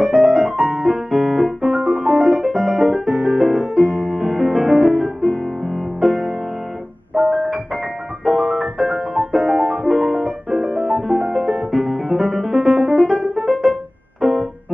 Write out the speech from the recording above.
(no speech)